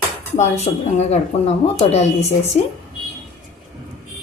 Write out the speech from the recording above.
బాగా శుభ్రంగా కడుక్కున్నాము, తొడాలు తీసేసి.